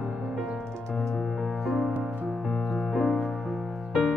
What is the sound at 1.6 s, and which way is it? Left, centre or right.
Music, centre.